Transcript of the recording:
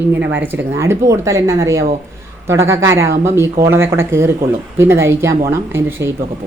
ഇങ്ങനെ വരച്ചെടുക്കുന്നത്. അടുപ്പ് കൊടുത്താൽ എന്നാണെന്നറിയാവോ, തുടക്കക്കാരാകുമ്പം ഈ കോളറെ കൂടെ കയറിക്കൊള്ളും, പിന്നെ തയ്ക്കാൻ പോകണം, അതിന്റെ ഷേപ്പൊക്കെ പോകും.